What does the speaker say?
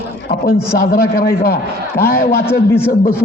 आपण साजरा करायचा. काय वाचत बिसत बसू.